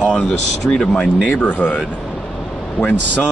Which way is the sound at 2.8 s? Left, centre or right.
Left.